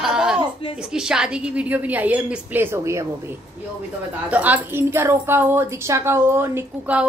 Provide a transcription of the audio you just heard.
इसकी शादी की वीडियो भी नहीं आई है, मिसप्लेस हो गई है वो भी। यो भी तो बता। तो अब इनका रोका हो, दीक्षा का हो, निक्कू का हो।